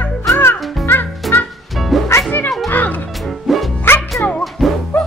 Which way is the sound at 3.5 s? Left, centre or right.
Centre.